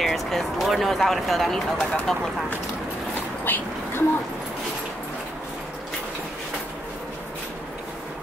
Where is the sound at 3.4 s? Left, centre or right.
Left.